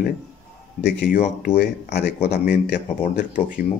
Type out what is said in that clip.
De que yo actúe adecuadamente a favor del prójimo.